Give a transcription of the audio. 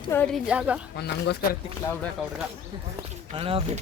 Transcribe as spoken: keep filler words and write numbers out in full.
ನೋಡ್ರಿ ಜಾಗ. ಅವ್ನು ನಂಗೋಸ್ಕರ ತಿಕ್ಲಾ ಬಿಡಕ ಹುಡ್ಗ ಅಣ್ಣ.